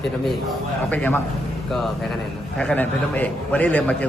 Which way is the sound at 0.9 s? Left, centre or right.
Centre.